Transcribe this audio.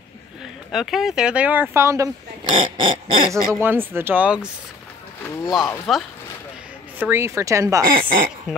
Okay, there they are. Found them. These are the ones the dogs love. 3 for 10 bucks.